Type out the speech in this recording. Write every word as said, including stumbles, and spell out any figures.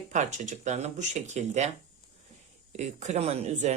Parçacıklarını bu şekilde kremanın üzerine.